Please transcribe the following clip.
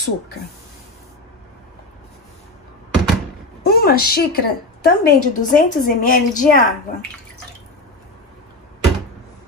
Açúcar. Uma xícara também de 200 ml de água.